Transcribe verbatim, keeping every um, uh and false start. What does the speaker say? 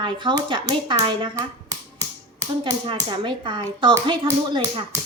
เขาจะไม่ตายนะคะ ต้นกัญชาจะไม่ตาย ตอกให้ทะลุเลยค่ะ